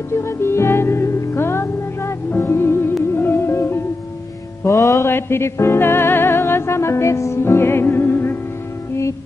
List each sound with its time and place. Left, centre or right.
0.1 s music: left
4.6 s music: left
5.0 s music: left